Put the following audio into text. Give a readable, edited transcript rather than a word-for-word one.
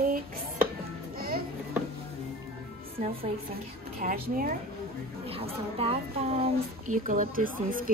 Snowflakes and cashmere. We have some bath bombs, eucalyptus and